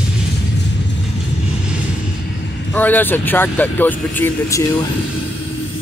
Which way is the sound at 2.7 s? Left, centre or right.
Centre.